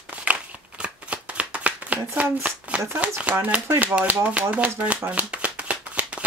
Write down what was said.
That sounds fun. I played volleyball. Volleyball's very fun.